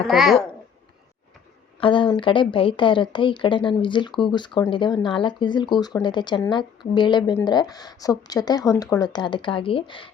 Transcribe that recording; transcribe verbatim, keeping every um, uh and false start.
ಹಾಕೋದು. ಅದು ಒಂದು ಕಡೆ ಬೇಯ್ತಾ ಇರುತ್ತೆ. ಈ ಕಡೆ ನಾನು ವಿಸಿಲ್ ಕೂಗಿಸ್ಕೊಂಡಿದ್ದೆ, ಒಂದು ನಾಲ್ಕು ವಿಸಿಲ್ ಕೂಗಿಸ್ಕೊಂಡಿದ್ದೆ. ಚೆನ್ನಾಗಿ ಬೇಳೆ ಬೆಂದರೆ ಸೊಪ್ಪು ಜೊತೆ ಹೊಂದ್ಕೊಳ್ಳುತ್ತೆ, ಅದಕ್ಕಾಗಿ.